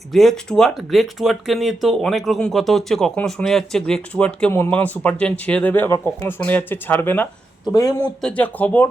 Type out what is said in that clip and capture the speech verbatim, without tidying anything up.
Greg Stewart. Greg স্টুয়ার্টকে নিয়ে তো অনেক রকম কথা হচ্ছে, কখনো শোনা যাচ্ছে গ্রেগ স্টুয়ার্টকে মোহনবাগান সুপার জায়ান্ট ছেড়ে দেবে, আবার কখনো শোনা যাচ্ছে ছাড়বে না। তবে এই মুহূর্তে যা খবর।